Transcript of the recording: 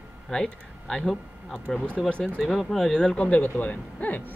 Right? I hope আপনারা বুঝতে পারছেন। তো এইভাবে আপনারা রেজাল্ট কম্পেয়ার করতে পারেন, হ্যাঁ।